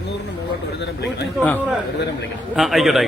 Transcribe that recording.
100-ന് മുകളിലോട്ട് ഒരു തരം വിളിക്കണം. ആ, ആയിക്കോട്ടെ.